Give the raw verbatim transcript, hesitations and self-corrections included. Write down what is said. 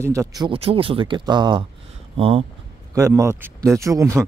진짜 죽, 죽을 수도 있겠다. 어? 그래, 뭐, 내 죽으면.